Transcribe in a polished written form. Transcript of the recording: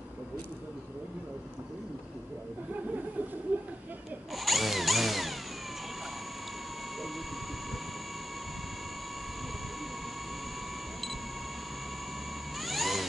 Da wollte seine Freundin aus dem Gefängnis befreien. Da wollte ich.